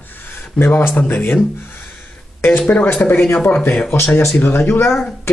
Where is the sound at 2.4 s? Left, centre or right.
Left.